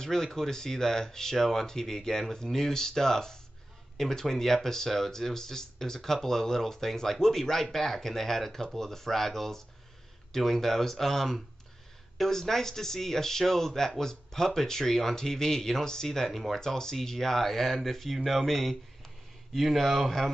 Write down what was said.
Really cool to see the show on TV again with new stuff in between the episodes. It was a couple of little things like "We'll be right back," and they had a couple of the Fraggles doing those. It was nice to see a show that was puppetry on TV. You don't see that anymore. It's all CGI. And if you know me, you know how